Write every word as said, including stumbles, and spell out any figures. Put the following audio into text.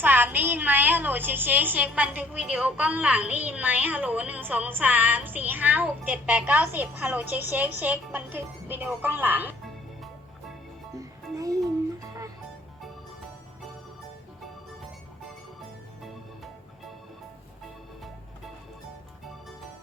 สามได้ยินไหมฮัลโหลเช็คเช็คเช็คบันทึกวิดีโอกล้องหลังได้ยินไหมฮัลโหลหนึ่งสองสามสี่ห้าหกเจ็ดแปดเก้าสิบฮัลโหลเช็คเช็คเช็คบันทึกวิดีโอกล้องหลัง ได้ยินนะคะ